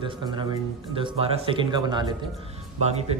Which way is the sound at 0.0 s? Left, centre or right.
Centre.